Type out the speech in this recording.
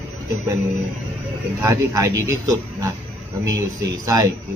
ซึ่งเป็น สินค้าที่ขายดีที่สุดนะเรามีอยู่ 4 ไส้คือ